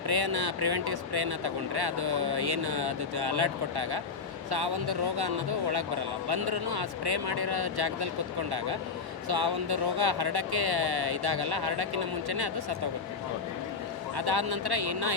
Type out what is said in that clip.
Preventive ಸ್ಪ್ರೇನ ತಗೊಂಡ್ರೆ ಅದು ಏನು ಅದು ಅಲರ್ಟ್ ಕೊಟ್ಟಾಗ, ಸೊ ಆ ಒಂದು ರೋಗ ಅನ್ನೋದು ಒಳಗೆ ಬರಲ್ಲ. ಬಂದ್ರೂ ಆ ಸ್ಪ್ರೇ ಮಾಡಿರೋ ಜಾಗದಲ್ಲಿ ಕುತ್ಕೊಂಡಾಗ, ಸೊ ಆ ಒಂದು ರೋಗ ಹರಡೋಕ್ಕೆ ಇದಾಗಲ್ಲ. ಹರಡೋಕ್ಕಿಂತ ಮುಂಚೆನೇ ಅದು ಸತ್ತೋಗುತ್ತೆ. ಅದಾದ ನಂತರ ಇನ್ನೂ.